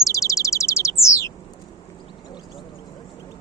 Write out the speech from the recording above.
(no speech)